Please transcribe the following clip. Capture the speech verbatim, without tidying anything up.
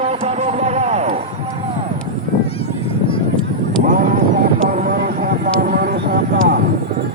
চাবুক লাগাও। মানুষ সাবধান, মানুষ সাবধান, মানুষ সাবধান।